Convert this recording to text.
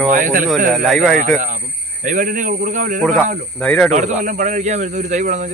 ഒന്നുമില്ല, ലൈവായിട്ട്. അപ്പം ലൈവായിട്ട് തന്നെ കൊടുക്കാമല്ലോ. കൊടുക്കാം, ധൈര്യമായിട്ട് കൊടുക്കാം. അടുത്ത കൊല്ലം പഴം കഴിക്കാൻ വരുന്ന ഒരു തൈ വേണമെന്ന്.